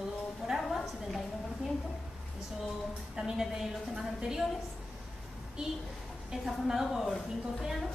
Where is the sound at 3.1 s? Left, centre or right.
Centre.